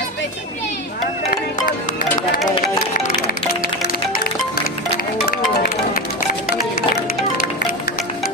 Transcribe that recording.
Va bene così.